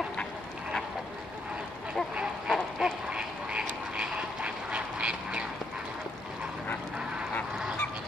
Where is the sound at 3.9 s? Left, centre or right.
Right.